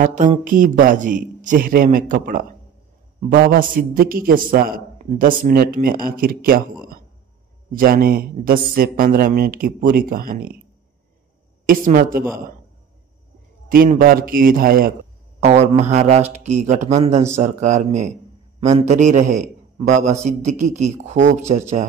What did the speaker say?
आतंकी बाजी, चेहरे में कपड़ा, बाबा सिद्दीकी के साथ 10 मिनट में आखिर क्या हुआ, जाने 10 से 15 मिनट की पूरी कहानी। इस मर्तबा 3 बार की विधायक और महाराष्ट्र की गठबंधन सरकार में मंत्री रहे बाबा सिद्दीकी की खूब चर्चा।